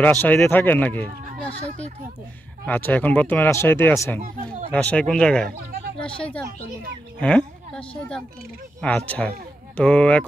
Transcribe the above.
রাজশাহীতে থাকেন নাকি? রাজশাহীতেই থাকে। আচ্ছা, এখন বর্তমানে রাজশাহীতেই আছেন? রাজশাহী কোন জায়গায়? রাজশাহী জামতলি। হ্যাঁ, রাজশাহী জামতলি। আচ্ছা, তো এখন।